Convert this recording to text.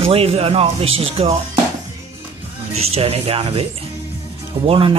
Believe it or not, this has got, I'll just turn it down a bit, a 1.